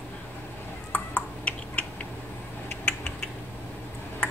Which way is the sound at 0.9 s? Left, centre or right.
Left.